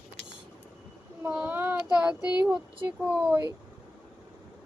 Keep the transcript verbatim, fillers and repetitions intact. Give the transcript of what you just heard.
মা, তাড়াতাড়ি হচ্ছে কই?